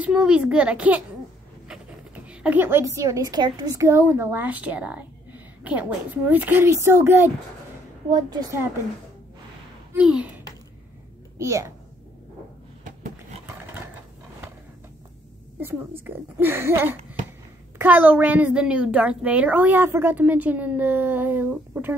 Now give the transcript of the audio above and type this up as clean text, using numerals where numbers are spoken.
This movie's good. I can't wait to see where these characters go in The Last Jedi. Can't wait. This movie's gonna be so good. What just happened? Yeah. This movie's good. Kylo Ren is the new Darth Vader. Oh yeah, I forgot to mention in the Return